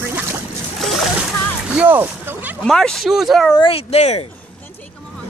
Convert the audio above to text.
Yo, my shoes are right there. Then take them off.